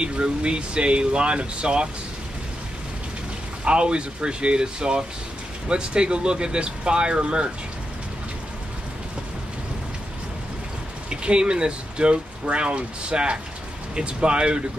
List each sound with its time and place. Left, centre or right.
0.0 s speech: right
3.6 s speech: right
11.1 s speech: right